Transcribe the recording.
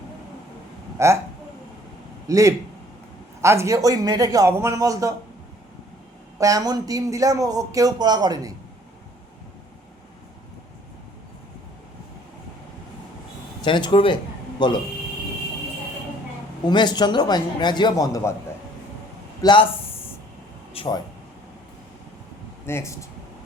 হ্যাঁ, লিভ। আজকে ওই মেয়েটাকে অপমান বলতো, ও এমন টিম দিলাম, ও কেউ পড়া করেনি। চ্যালেঞ্জ করবে বলো? উমেশ চন্দ্র ব্যানার্জি বা বন্দ্যোপাধ্যায়, +6। নেক্সট।